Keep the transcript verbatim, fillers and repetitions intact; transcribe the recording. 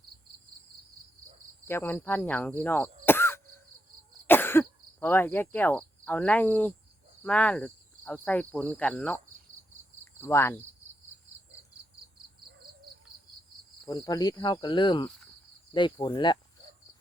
แก้วมันพันหยังพี่น้อง เพราะว่ายายแก้วเอาใน มาหรือเอาใส่ปนกันเนาะ หวาน ผลผลิตเฮาก็เริ่ม ได้ผลแล้ว